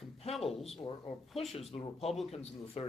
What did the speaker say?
Compels or pushes the Republicans in the third